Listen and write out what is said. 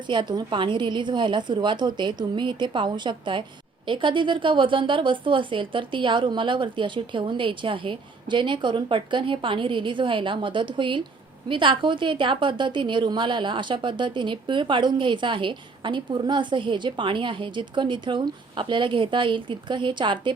यातून पाणी रिलीज व्हायला सुरुवात होते. तुम्ही इथे पाहू शकताय. एखादी जर का वजनदार वस्तू असेल तर ती या रुमालावरती अशी ठेवून द्यायची आहे, जेणेकरून पटकन हे पाणी रिलीज व्हायला मदत होईल. मी दाखवते त्या पद्धतीने रुमालाला अशा पद्धतीने पीळ पाडून घ्यायचा आहे आणि पूर्ण असं हे जे पाणी आहे जितकं निथळून आपल्याला घेता येईल तितकं हे 4 ते